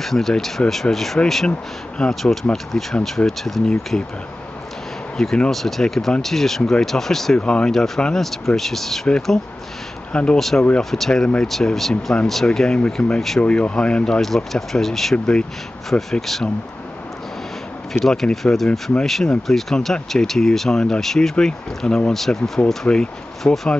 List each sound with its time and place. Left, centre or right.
0.0 s speech: centre
2.0 s speech: centre
2.5 s speech: centre
5.1 s speech: centre
10.1 s speech: centre
10.8 s speech: centre
11.9 s speech: centre
12.3 s speech: centre
14.2 s speech: centre
18.0 s speech: centre